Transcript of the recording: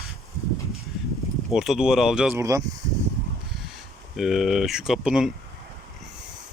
Orta duvarı alacağız buradan. Şu kapının.